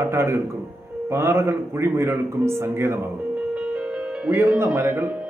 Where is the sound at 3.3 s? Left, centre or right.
Centre.